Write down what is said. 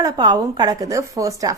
பாவும் கிடக்குது first half.